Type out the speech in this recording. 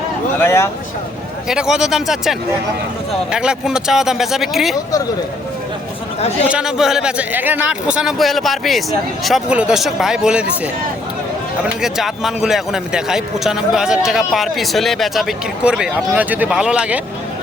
ভাইয়া। এটা কত দাম চাচ্ছেন? 1,15,000 চাওয়া দাম, বেচা বিক্রি 95 হলে বেচা। এখানে 8 95 হলে পার পিস সবগুলো। দর্শক, ভাই বলে দিছে আপনাদেরকে জাত মানগুলো এখন আমি দেখাই। 95,000 টাকা পার পিস হলে বেচা বিক্রি করবে। আপনারা যদি ভালো লাগে।